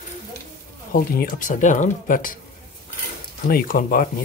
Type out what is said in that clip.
Holding you upside down, but I know you can't bite me,